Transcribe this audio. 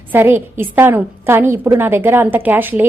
సరే ఇస్తాను, కానీ ఇప్పుడు నా దగ్గర అంత క్యాష్.